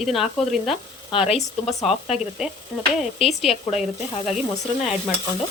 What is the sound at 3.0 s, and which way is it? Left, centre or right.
Speech, centre.